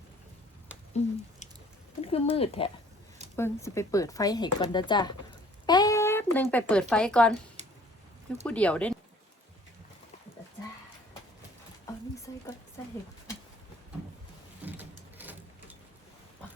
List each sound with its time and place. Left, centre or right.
1.0 s squish: left
2.0 s speech: centre
7.6 s a sound: right
8.4 s speech: centre
14.6 s vehicle: centre